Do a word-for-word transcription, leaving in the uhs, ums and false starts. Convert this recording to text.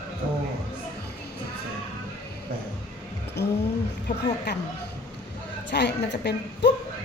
ก็ สิบสองแปด อืมพอๆกัน ใช่ มันจะเป็นปุ๊บ